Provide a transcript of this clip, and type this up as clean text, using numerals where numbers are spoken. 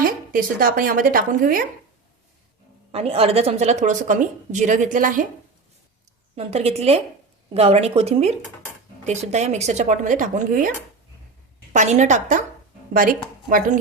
आहे, ते सुद्धा आपण यामध्ये टाकून घेऊया. आणि अर्धा चमच्याला थोडंसं कमी जिरं घेतलेलं आहे. नंतर घेतलेले गावरानी कोथिंबीर, ते सुद्धा या मिक्सरच्या पॉटमध्ये टाकून घेऊया. पाणी न टाकता बारीक वाटून.